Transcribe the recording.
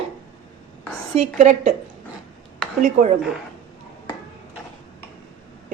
Secret புளிக்குழம்பு.